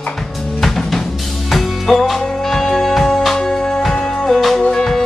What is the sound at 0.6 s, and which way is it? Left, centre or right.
Drum kit, centre.